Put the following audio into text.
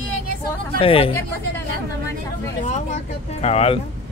Sí. Cabal.